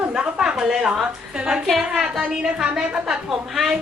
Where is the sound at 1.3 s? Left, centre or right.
Centre.